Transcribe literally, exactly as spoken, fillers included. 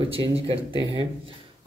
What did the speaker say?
Change करते हैं।